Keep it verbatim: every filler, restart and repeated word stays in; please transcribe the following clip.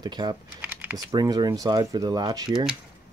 The cap, the springs are inside for the latch here.